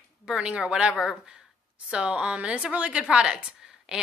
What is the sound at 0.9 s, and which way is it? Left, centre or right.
Speech, centre.